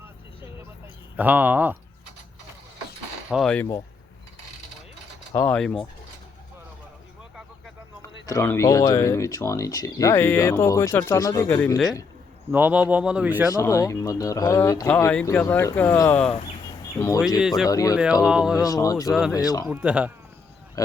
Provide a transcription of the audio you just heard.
હા, એમાં, હા, એમાં. 3 વીઘા જમીન વેચવાની છે. ના, એ તો કોઈ ચર્ચા નથી કરી એમને. નોમા બોમાનો વિષય નતો. હિંમતનગર હાઈવેથી હા, એમ કહેતા કે મોજે જોઈએ છે કોણ લેવા પઢારિયા, તાલુકો મહેસાણા, આવે છે ને હું છે ને એવું પૂરતા.